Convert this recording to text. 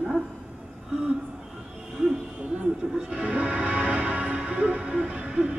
Wana mace ba shi.